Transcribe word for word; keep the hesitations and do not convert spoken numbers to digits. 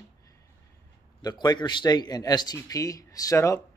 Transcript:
The Quaker State and S T P setup.